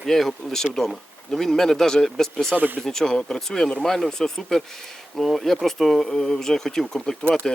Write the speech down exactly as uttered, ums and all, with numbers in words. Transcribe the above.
Я його лишив вдома. Ну, він в мене навіть без присадок, без нічого працює, нормально, все супер. Ну, я просто е, вже хотів комплектувати.